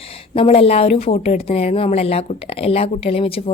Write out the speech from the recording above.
നമ്മളെല്ലാവരും ഫോട്ടോ എടുത്തിട്ടുണ്ടായിരുന്നു. നമ്മളെല്ലാ കുട്ടികളെയും വെച്ച്.